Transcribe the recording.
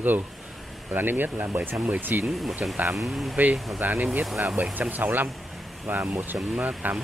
Giá niêm yết là 719, 1.8V giá niêm yết là 765 và 1.8.